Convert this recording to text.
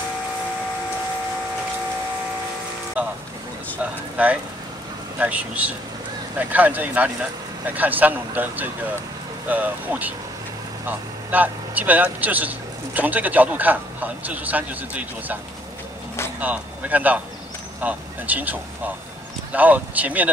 来巡视，来看这个哪里呢？来看山龙的这个护体啊。那基本上就是从这个角度看，好，这座山就是这一座山啊，没看到啊，很清楚啊。然后前面的。